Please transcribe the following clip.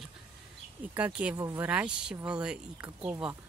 И как я его выращивала, и какого